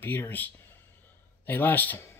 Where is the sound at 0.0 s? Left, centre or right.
Left.